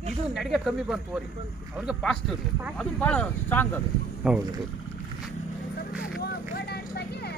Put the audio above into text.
ಇದು ನಡಿಗೆ ಕಮ್ಮಿ ಬಂತು ಓರಿ, ಅವ್ರಿಗೆ ಫಾಸ್ಟ್ ಇರ್ಬೇಕು, ಅದು ಭಾಳ ಸ್ಟ್ರಾಂಗ್ ಅದು. ಹೌದು.